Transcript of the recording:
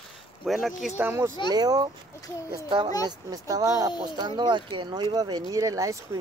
Bueno, aquí estamos. Leo me estaba apostando a que no iba a venir el ice cream.